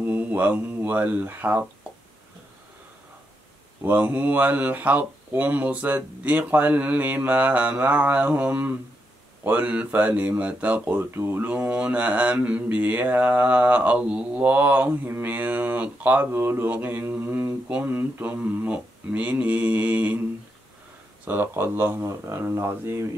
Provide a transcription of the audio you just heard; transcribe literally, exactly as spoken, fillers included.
وهو الحق وهو الحق مصدقا لما معهم. قل فلم تقتلون أنبياء الله من قبل إن كنتم مؤمنين. صدق الله مولانا العظيم.